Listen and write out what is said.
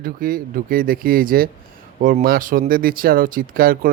ঢুকেই দেখি এই যে ওর মা সন্ধে দিচ্ছে আর ও চিৎকার করে।